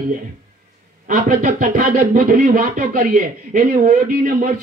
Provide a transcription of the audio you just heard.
આપણે તો તથાગત બુદ્ધની વાતો કરીએ, એની ઓડીને મળશે.